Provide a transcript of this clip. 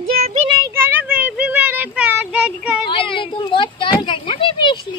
ये भी नहीं कर रहा, फिर भी मेरे पैर दर्द कर रहे हैं। तुम बहुत चल गई ना बेबी, इसलिए।